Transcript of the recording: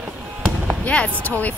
Yeah, it's totally.